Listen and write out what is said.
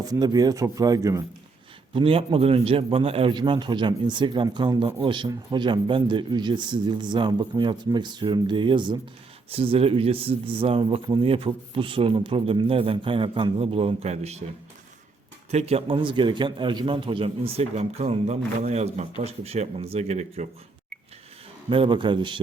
Bir yere toprağa gömün. Bunu yapmadan önce bana Ercüment Hocam Instagram kanalından ulaşın. Hocam ben de ücretsiz yıldızname bakımı yaptırmak istiyorum diye yazın. Sizlere ücretsiz yıldızname bakımını yapıp bu sorunun problemin nereden kaynaklandığını bulalım kardeşlerim. Tek yapmanız gereken Ercüment Hocam Instagram kanalından bana yazmak. Başka bir şey yapmanıza gerek yok. Merhaba kardeşlerim.